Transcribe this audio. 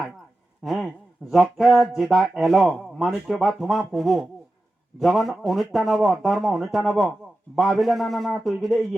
He, jokke jeda elo manuccho ba toma pubo, jokhon onusthan obo, dhormo onusthan obo, ba bile na, na, na, tui bile iye.